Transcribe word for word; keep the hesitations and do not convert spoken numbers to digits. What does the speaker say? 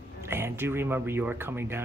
And do remember you are coming down.